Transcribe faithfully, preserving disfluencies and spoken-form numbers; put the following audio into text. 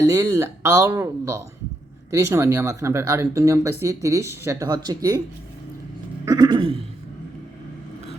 আরদ। তিরিশ নম্বর নিয়ম, এখন আমরা আর নতুন নিয়ম পাইছি তিরিশ, সেটা হচ্ছে কি?